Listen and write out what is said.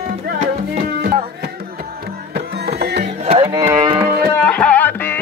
يا حبيبي.